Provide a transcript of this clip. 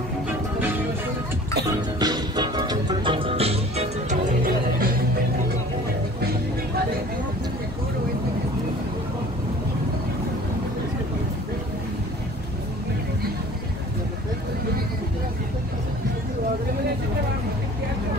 (no speech)